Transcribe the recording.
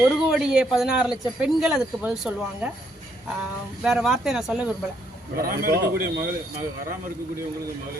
1,16,00,000 பெண்கள் அதுக்கு பதில் சொல்லுவாங்க. வேற வார்த்தையை நான் சொல்ல விரும்பல. வராம இருக்கக்கூடிய மகளிர், வராம இருக்கக்கூடியவங்களுக்கு மகளிர்.